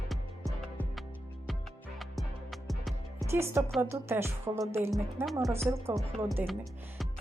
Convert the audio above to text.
Тісто кладу теж в холодильник, не в морозилку, а в холодильник.